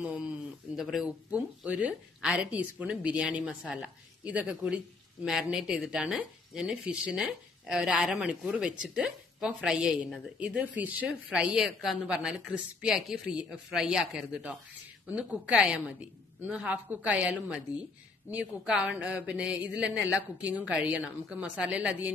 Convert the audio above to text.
എന്താ പറയുക, ഉപ്പും ഒരു അര ടീസ്പൂണ് ബിരിയാണി മസാല, ഇതൊക്കെ കൂടി മാരിനേറ്റ് ചെയ്തിട്ടാണ് ഞാൻ ഫിഷിനെ ഒരു അരമണിക്കൂർ വെച്ചിട്ട് ഇപ്പം ഫ്രൈ ചെയ്യുന്നത്. ഇത് ഫിഷ് ഫ്രൈ ആക്കാന്ന് പറഞ്ഞാൽ ക്രിസ്പി ആക്കി ഫ്രൈ ആക്കരുത് കേട്ടോ. ഒന്ന് കുക്കായാൽ മതി, ഒന്ന് ഹാഫ് കുക്കായാലും മതി. ഇനി കുക്കാവ പിന്നെ ഇതിൽ തന്നെ എല്ലാ കുക്കിങ്ങും കഴിയണം. നമുക്ക് മസാലയിൽ അധികം.